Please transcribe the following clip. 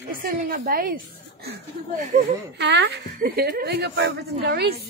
Isa nga bais. Ha? Linga purpose garis.